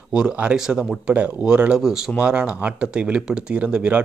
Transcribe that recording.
ஒரு அரை சதம் உட்பட ஓரளவு சுமாரான ஆட்டத்தை வெளிப்படுத்தியிருந்த விராட்.